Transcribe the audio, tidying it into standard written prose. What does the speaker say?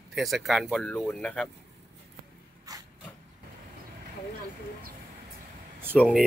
เทศกาลบอลลูนนะครับ ช่วงนี้